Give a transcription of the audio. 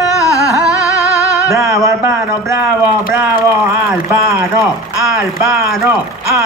Bravo Albano, bravo, bravo Albano, Albano.